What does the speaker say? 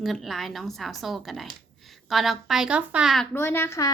เงินหลายน้องสาวโซ่ก็ได้ ก่อนออกไปก็ฝากด้วยนะคะ